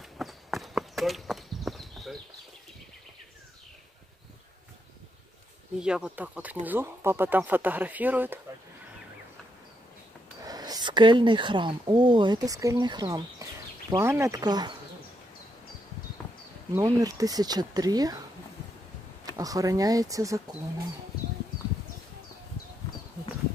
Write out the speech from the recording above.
И я вот так вот внизу. Папа там фотографирует. Скельный храм. О, это скельный храм. Памятка номер 1003. Охороняется законом. Вот.